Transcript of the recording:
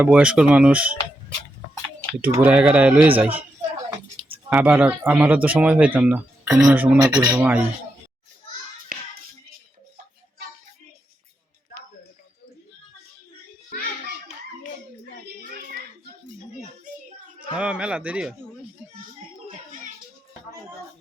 বয়স্ক মানুষ, একটু ঘুরায় গাড়ায় লয়ে যাই। আবার আমারও তো সময় পাইতাম না, কোনো সময় না কোনো সময় আই. হ্যাঁ, মেলা দেরি হয়।